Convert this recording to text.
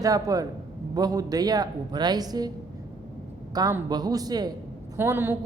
પર બહુ દયા ઉભરાય છે. કામ બહુ છે. ફોન મૂકું.